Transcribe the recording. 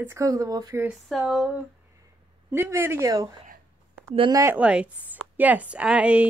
It's Coco the Wolf here. So, new video, the Nightlights. Yes, I